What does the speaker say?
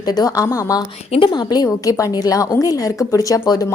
ஆமாம் ஆமாம், இந்த மாப்பிள்ளையை ஓகே பண்ணிடலாம், உங்கள் எல்லாருக்கும் பிடிச்சா போதுமா.